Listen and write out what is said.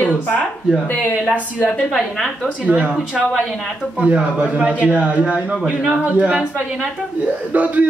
Valledupar, de la ciudad del vallenato. Si no han escuchado vallenato, por favor, vallenato. Yeah, I know You know how to dance vallenato? Yeah, not really.